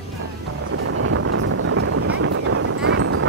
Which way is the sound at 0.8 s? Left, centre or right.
Right.